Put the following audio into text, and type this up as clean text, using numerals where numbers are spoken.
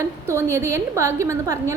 തോന്നിയത് എന്റെ ഭാഗ്യമെന്ന് പറഞ്ഞാൽ.